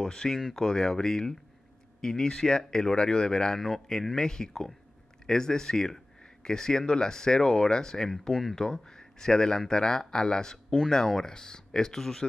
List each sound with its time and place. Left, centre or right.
0.0 s speech: left
3.5 s speech: centre
6.2 s a sound: left
6.9 s speech: left